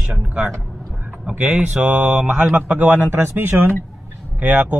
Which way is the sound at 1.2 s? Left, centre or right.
Right.